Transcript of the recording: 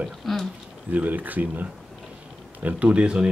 Is it very clean? Huh? And 2 days only.